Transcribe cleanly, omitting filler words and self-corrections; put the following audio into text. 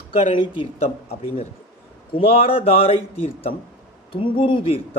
புஷ்கரணி தீர்த்தம் அப்படின்னு இருக்கு. குமாரதாரை தீர்த்தம், தும்புரு தீர்த்தம்.